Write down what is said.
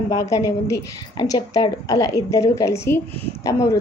బాగానే ఉంది అని చెప్తాడు. అలా ఇద్దరూ కలిసి తమ.